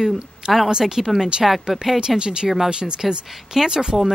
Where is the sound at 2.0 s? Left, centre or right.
Centre.